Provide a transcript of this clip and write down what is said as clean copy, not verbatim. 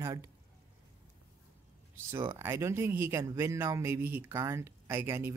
So I don't think he can win now. Maybe he can't. I can even.